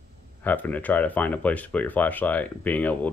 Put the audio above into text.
Having to try to find a place to put your flashlight, being able